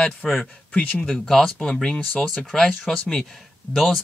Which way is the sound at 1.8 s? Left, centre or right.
Left.